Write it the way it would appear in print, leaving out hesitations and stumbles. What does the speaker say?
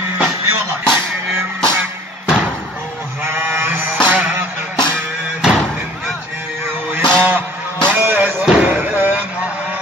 اي والله. وهسه.